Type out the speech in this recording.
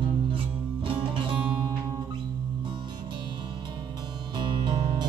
(no speech)